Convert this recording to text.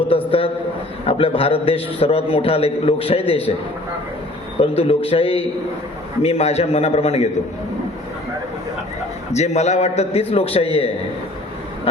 होत असतात. आपल्या भारत देश सर्वात मोठा लोकशाही देश आहे, परंतु लोकशाही मी माझ्या मनाप्रमाणे घेतो. जे मला वाटतं तीच लोकशाही आहे.